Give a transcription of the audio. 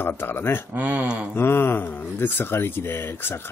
かったからね。うん。うん。で、草刈り機で草刈